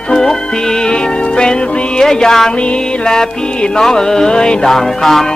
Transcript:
ทุกที เป็นเสียอย่างนี้แหละพี่น้องเอ๋ยดังคำ